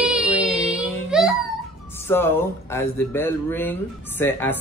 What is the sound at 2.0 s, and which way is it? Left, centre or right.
Speech, centre.